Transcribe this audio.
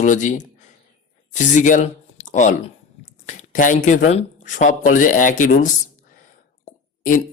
Physical, all. Thank you friend. সব কলেজে একই রুলস। ইন।